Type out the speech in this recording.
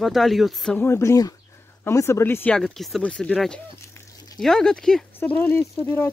Вода льется. Ой, блин. А мы собрались ягодки с собой собирать. Ягодки собрались собирать.